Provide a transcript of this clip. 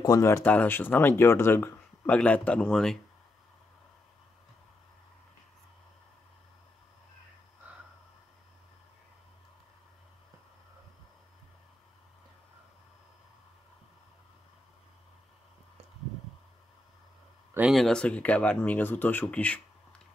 Konvertálás az nem egy ördög, meg lehet tanulni. Lényeg az, hogy ki kell várni, míg az utolsó kis.